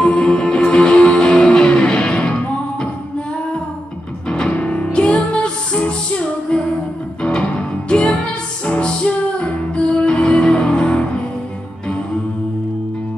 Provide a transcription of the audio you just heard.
Come on now, give me some sugar, give me some sugar, little honey bee.